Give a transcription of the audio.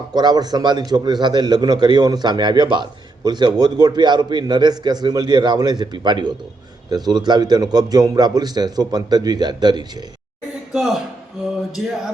કોરાવર સમાજની છોકરી સાથે લગ્ન કર્યું હોવાનું સામે આવ્યા બાદ પોલીસે વોચ ગોઠવી આરોપી નરેશ કેસરીમલજી રાવલને ઝડપી પાડ્યો હતો. તે સુરત લાવી તેનો કબજો ઉમરા પોલીસને સોંપવાની તજવીજ હાથ ધરી છે. એક જે.